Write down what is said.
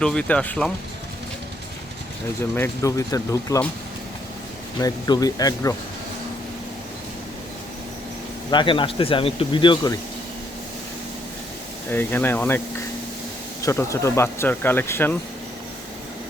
ডবিতে আসলাম, এই যে মেঘডুবিতে ঢুকলাম, মেঘডুবি অ্যাগ্রো। রাখেন, আসতেছি, আমি একটু ভিডিও করি। এইখানে অনেক ছোট ছোট বাচ্চার কালেকশন।